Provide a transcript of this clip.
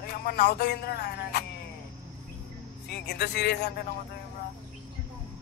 అమ్మ నవ్వుతాయింద్రా నాయన, గింత సీరియస్ అంటే నవ్వుతావేమ్రా?